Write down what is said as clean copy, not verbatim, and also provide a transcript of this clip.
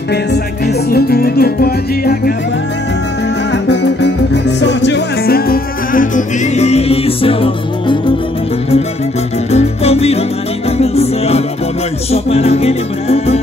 Pensa que isso tudo pode acabar. Sorte ou azar, isso é o amor. Ouvir uma linda canção Boa noite. Só para relembrar.